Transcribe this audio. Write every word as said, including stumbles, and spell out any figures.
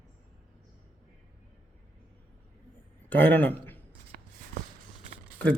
കാരണം.